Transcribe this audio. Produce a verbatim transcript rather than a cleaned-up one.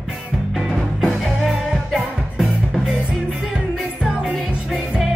Этот единственный солнечный день.